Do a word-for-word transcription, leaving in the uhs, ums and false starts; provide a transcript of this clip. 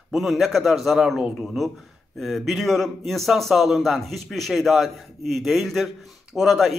Bunun ne kadar zararlı olduğunu e, biliyorum. İnsan sağlığından hiçbir şey daha iyi değildir. Orada